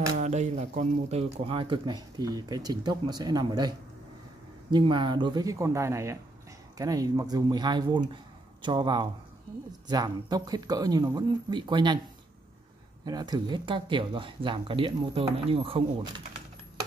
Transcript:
Đây là con motor có hai cực này, thì cái chỉnh tốc nó sẽ nằm ở đây. Nhưng mà đối với cái con đài này ấy, cái này mặc dù 12V cho vào giảm tốc hết cỡ nhưng nó vẫn bị quay nhanh. Đã thử hết các kiểu rồi, giảm cả điện motor nữa nhưng mà không ổn.